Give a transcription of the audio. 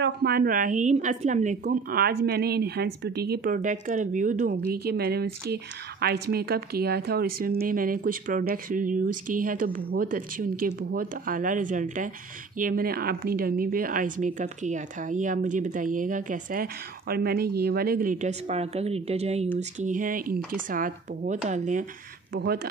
रहमान रहीम, अस्सलाम वालेकुम। आज मैंने इन्हेंस ब्यूटी की प्रोडक्ट का रिव्यू दूंगी कि मैंने उसकी आइज मेकअप किया था और इसमें मैंने कुछ प्रोडक्ट्स यूज़ की हैं तो बहुत अच्छे उनके बहुत आला रिज़ल्ट है। ये मैंने अपनी डमी पे आइज़ मेकअप किया था, ये आप मुझे बताइएगा कैसा है। और मैंने ये वाले glitter sparkle glitter जो है यूज़ किए हैं, इनके साथ बहुत आले हैं, बहुत।